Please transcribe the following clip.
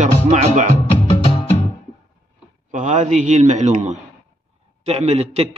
مع بعض. فهذه هي المعلومة، تعمل التك.